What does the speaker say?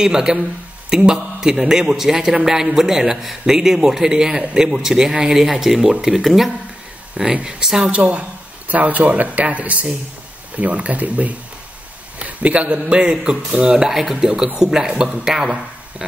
Mà các em tính bậc thì là D1 trừ 2 trên lambda, nhưng vấn đề là lấy D1 hay D1 trừ D2 hay D2 trừ D1 thì phải cân nhắc. Đấy, sao cho là K thể C phải nhỏ hơn K thể B. Vì càng gần B cực đại cực tiểu càng khum lại, bậc càng cao mà.